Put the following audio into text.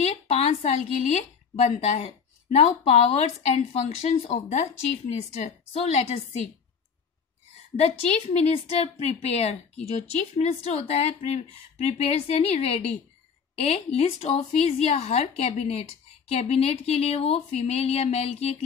5 साल के लिए बनता है। Now powers and functions of the chief minister. So let us see. The chief minister prepare, कि जो चीफ मिनिस्टर होता है प्रिपेयर्स यानी ready a list of his या हर कैबिनेट। कैबिनेट के लिए वो फीमेल या मेल की एक।